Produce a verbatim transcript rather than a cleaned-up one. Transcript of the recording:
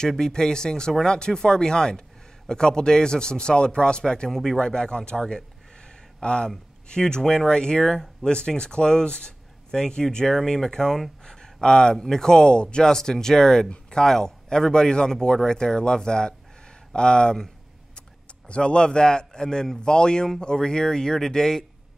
Should be pacing, so we're not too far behind. A couple days of some solid prospect, and we'll be right back on target. Um, huge win right here. Listings closed. Thank you, Jeremy McCone. Uh, Nicole, Justin, Jared, Kyle. Everybody's on the board right there. Love that. Um, so I love that. And then volume over here, year to date.